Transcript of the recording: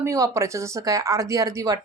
वापरायचं, जसं काय अर्धी अर्धी वाटी.